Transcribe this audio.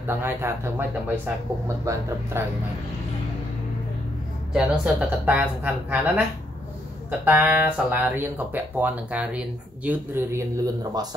ដឹងហើយថាធ្វើម៉េចដើម្បីសេពគប់មិត្តបានត្រឹមត្រូវបាទចាហ្នឹងសុទ្ធតែកត្តាសំខាន់សំខាន់ណាស់ណាកត្តាសាលារៀនក៏ពាក់ព័ន្ធនឹងការរៀនយឺតឬរៀនលឿនរបស់សិស្ស។